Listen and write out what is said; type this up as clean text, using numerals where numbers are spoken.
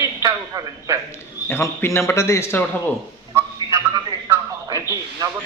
Star উঠাবেন sir. এখন pin নাম্বারটা দিয়ে স্টার উঠাবো? জি, নগদ।